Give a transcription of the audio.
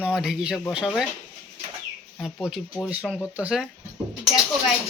আমার ঢেঁকি শাক বসাবে, প্রচুর পরিশ্রম করতেছে। দেখো গাইস।